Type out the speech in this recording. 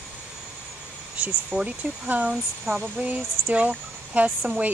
She's 42 pounds, probably still has some weight.